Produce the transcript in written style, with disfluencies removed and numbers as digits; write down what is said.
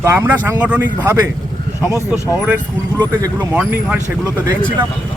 তো আমরা সাংগঠনিকভাবে সমস্ত শহরের স্কুলগুলোতে যেগুলো মর্নিং হয় সেগুলোতে দেখছিলাম।